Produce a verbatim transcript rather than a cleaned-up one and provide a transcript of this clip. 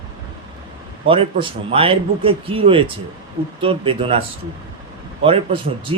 পরের প্রশ্ন, মায়ের বুকে কি রয়েছে? উত্তর, বেদনাশ্রু। পরের প্রশ্ন, জি।